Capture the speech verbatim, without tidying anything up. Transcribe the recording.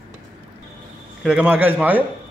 كده يا جماعة جاهز معايا.